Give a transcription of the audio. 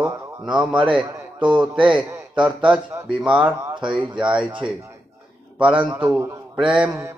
ન મળે તો તે તરત જ બીમાર થઈ જાય છે. પરંતુ પ્રેમ.